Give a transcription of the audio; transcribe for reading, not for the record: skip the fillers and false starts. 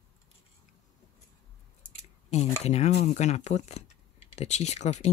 And now I'm gonna put the cheesecloth.